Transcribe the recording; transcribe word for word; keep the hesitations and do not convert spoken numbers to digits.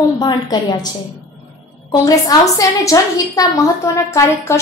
કૌભાંડ કર્યા છે. કોંગ્રેસ આવશે અને જનહિતના મહત્વના કાર્ય કરશે.